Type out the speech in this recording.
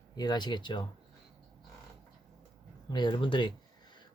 이해가시겠죠? 여러분들이.